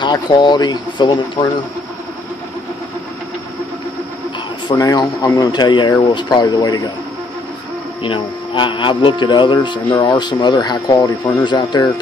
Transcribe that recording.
High quality filament printer. For now, I'm going to tell you Airwolf's probably the way to go. You know, I've looked at others, and there are some other high quality printers out there.